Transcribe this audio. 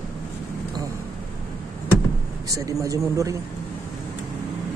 Oh, bisa dimaju mundur ya.